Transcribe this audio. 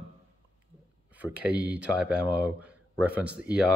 For KE type ammo, reference the ER